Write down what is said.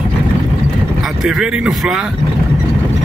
A TV Hino Fla.